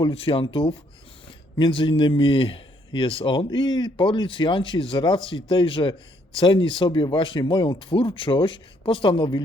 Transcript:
Policjantów, między innymi jest on i policjanci z racji tej, że ceni sobie właśnie moją twórczość, postanowili.